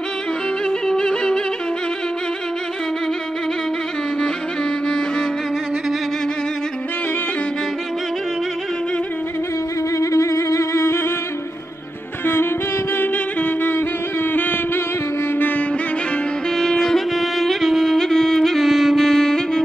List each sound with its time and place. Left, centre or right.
0.7 s yodeling: centre
9.9 s music: left
12.9 s music: left
15.3 s music: left
16.5 s music: centre